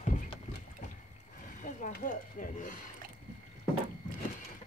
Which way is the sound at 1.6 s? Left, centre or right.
Left.